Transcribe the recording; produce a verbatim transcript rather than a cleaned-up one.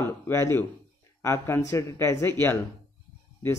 Value are considered as a L. This.